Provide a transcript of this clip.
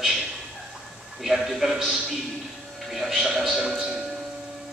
We have developed speed, but we have shut ourselves in.